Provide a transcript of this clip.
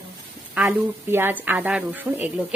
আলু, পেঁয়াজ, আদা, রসুন এগুলোকে।